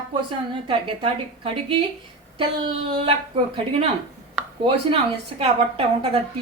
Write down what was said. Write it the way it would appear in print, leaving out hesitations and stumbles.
కోసాను, తడి కడిగి తెల్ల కడిగినాం, కోసినాం, ఇసుక బట్ట ఉంటుంది.